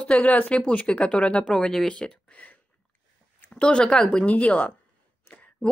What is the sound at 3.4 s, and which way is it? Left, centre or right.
Speech, left.